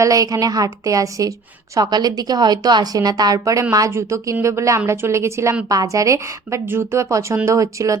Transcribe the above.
এখানে হাঁটতে আসে, সকালের দিকে হয়তো আসে না। তারপরে মা জুতো কিনবে বলে আমরা চলে গেছিলাম বাজারে, বাট জুতো পছন্দ হচ্ছিল।